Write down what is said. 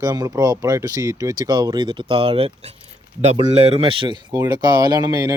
നമ്മൾ പ്രോപ്പറായിട്ട് ഷീറ്റ് വെച്ച് കവർ ചെയ്തിട്ട് താഴെ double layer mesh, കോഴിയുടെ കാലാണ് മെയിനായിട്ട്.